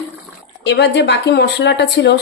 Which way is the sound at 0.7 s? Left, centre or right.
Left.